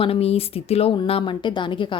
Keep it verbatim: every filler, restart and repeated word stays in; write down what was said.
మనం ఈ స్థితిలో ఉన్నామంటే దానికి.